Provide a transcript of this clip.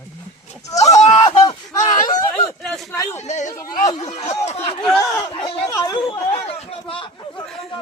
આયુ, લે, છોકરા આયુ.